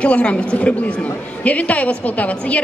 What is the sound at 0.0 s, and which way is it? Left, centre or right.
A woman's voice, left.